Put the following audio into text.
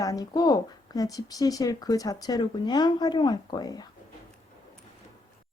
아니고 그냥 집시실 그 자체로 그냥 활용할 거예요.